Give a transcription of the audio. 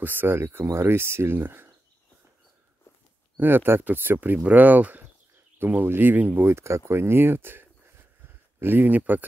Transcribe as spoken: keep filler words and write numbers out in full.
Кусали комары сильно. Ну, я так тут все прибрал. Думал, ливень будет какой. Нет. Ливня пока.